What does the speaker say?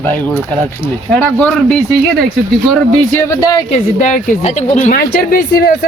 ভাই গরু কালার। এটা গরুর বিচি কি দেখছিস তুই? গরুর বিচি হবে 1.5 কেজি, 1.5 কেজি। মানুষের বিচি বেচে।